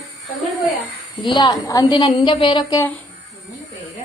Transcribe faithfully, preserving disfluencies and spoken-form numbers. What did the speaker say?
ഇല്ല, എന്തിനാ എന്റെ പേരൊക്കെ?